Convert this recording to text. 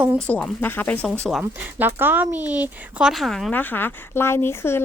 รงสวมนะคะ เป็นทรงสวม แล้วก็มีคอถังนะคะ ลายนี้คือ